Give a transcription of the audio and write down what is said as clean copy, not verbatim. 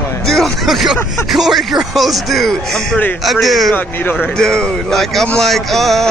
Dude, Cory Gross, dude. I'm pretty incognito right now. Dude, like, I'm like,